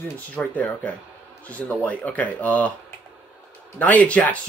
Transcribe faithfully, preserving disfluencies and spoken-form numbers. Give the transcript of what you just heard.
She's right there. Okay. She's in the white. Okay, uh... Nia Jax.